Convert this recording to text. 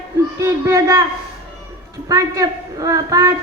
તીર ભેગા પાંચે પાંચ.